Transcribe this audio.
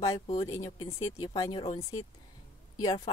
Buy food and you can sit, you find your own seat. You are.